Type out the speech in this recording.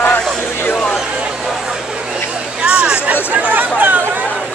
New York. Sister lives in Hyde Park.